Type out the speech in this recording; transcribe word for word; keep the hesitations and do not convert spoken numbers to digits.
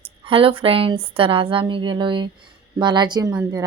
Hello friends, तर आज आम्ही गेलो आहे बालाजी मंदिरात.